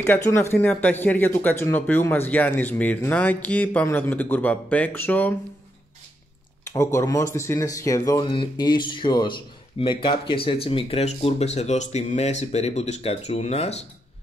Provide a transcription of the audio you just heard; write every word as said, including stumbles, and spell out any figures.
Η κατσούνα αυτή είναι από τα χέρια του κατσουνοποιού μας Γιάννη Σμυρνάκη. Πάμε να δούμε την κούρμπα απ' έξω. Ο κορμός της είναι σχεδόν ίσιος, με κάποιες έτσι μικρές κούρμπες εδώ στη μέση περίπου της κατσούνας.